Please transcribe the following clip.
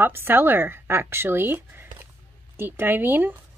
Top seller, actually. Deep diving.